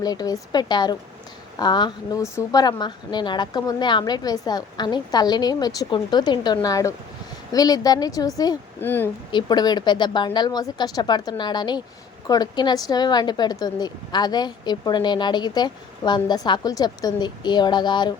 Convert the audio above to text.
Omelette వేసి పెట్టారు. నువ్వు సూపర్ అమ్మా, నేను అడక్కముందే ఆమ్లెట్ వేశావు అని తల్లిని మెచ్చుకుంటూ తింటున్నాడు. వీళ్ళిద్దరిని చూసి ఇప్పుడు వీడు పెద్ద బండలు మోసి కష్టపడుతున్నాడని కొడుక్కి నచ్చినవి వండి పెడుతుంది. అదే ఇప్పుడు నేను అడిగితే 100 సాకులు చెప్తుంది ఈవిడగారు.